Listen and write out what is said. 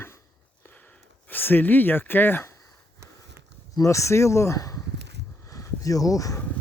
В селі, яке носило його.